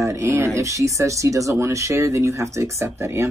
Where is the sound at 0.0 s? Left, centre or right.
Right.